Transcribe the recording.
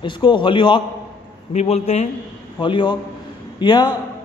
इसको हॉलीहॉक भी बोलते हैं, हॉलीहॉक। यह